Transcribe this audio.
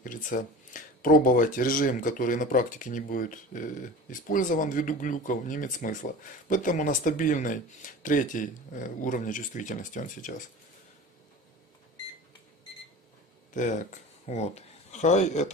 Говорится, пробовать режим, который на практике не будет использован ввиду глюков, не имеет смысла. Поэтому на стабильной третьей уровне чувствительности он сейчас. Так, вот. High это.